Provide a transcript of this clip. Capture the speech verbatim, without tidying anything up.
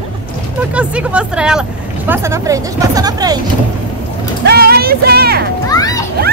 Não consigo mostrar ela. Deixa eu passar na frente, deixa eu passar na frente. Ei, Zé!